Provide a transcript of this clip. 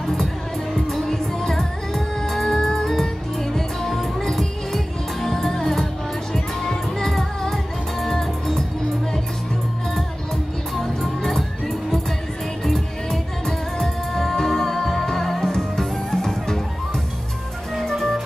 ప్రాణం ముగిసెనా, తేనెలో ఉన్న తీయనా, భాషలో ఉన్న ఆననా, కుమ్మరిస్తున్నా పొంగిపోతున్నా నిన్ను కలిసేటి వేదన.